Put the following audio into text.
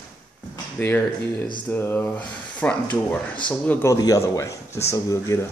There is the front door. So we'll go the other way, just so we'll get a